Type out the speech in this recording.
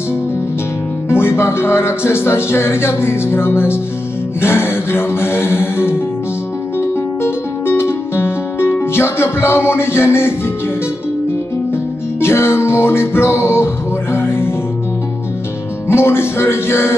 Μου είπαν χάραξε στα χέρια τις γραμμές, ναι γραμμές. Γιατί απλά μόνη γεννήθηκε και μόνη προχωράει, μόνη θεριέται.